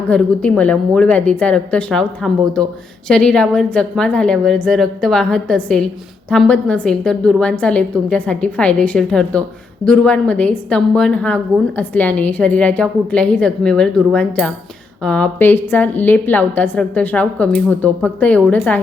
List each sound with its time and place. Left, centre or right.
0.1 s a woman's voice: centre